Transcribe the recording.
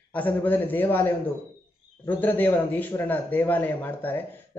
ಆ ಸಂದರ್ಭದಲ್ಲಿ ದೇವಾಲಯ ಒಂದು ರುದ್ರದೇವರ ಒಂದು ಈಶ್ವರನ ದೇವಾಲಯ ಮಾಡ್ತಾರೆ.